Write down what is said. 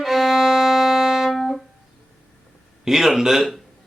ഈ രണ്ട്.